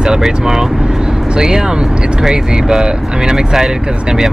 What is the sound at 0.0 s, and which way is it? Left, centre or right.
Speech, centre.